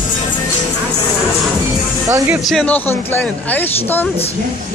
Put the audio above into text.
Dann gibt es hier noch einen kleinen Eisstand.